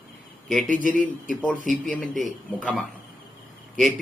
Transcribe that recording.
KT Jaleel ഇപ്പോൾ CPMന്റെ മുഖമാണ്. KT.